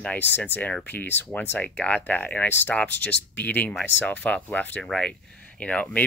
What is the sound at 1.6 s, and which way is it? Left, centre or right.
Speech, left.